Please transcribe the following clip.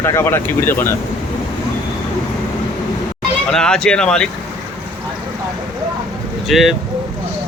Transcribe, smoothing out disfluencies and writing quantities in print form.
બટાકાવડા કેવી રીતે બને. અને આ છે એના માલિક જે.